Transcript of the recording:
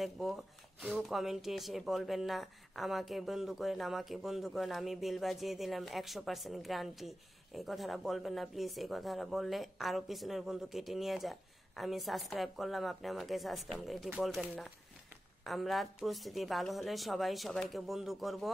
দেখবো। কেউ কমেন্টে এসে বলবেন না আমাকে বন্ধু করেন, আমাকে বন্ধু করেন, আমি বেল বাজিয়ে দিলাম 100% গ্যারান্টি, এই কথাটা বলবেন না প্লিজ। এই কথাটা বললে আরও পিছনের বন্ধু কেটে নিয়ে যায়। আমি সাবস্ক্রাইব করলাম, আপনি আমাকে সাবস্ক্রাইব, এটি বলবেন না। আমরা প্রস্তুতি ভালো হলে সবাই সবাইকে বন্ধু করব।